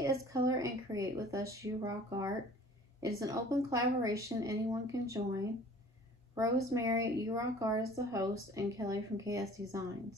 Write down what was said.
Is Color and Create with Us You Rock Art. It is an open collaboration anyone can join. Rosemary, You Rock Art is the host, and Kelly from KS Designs.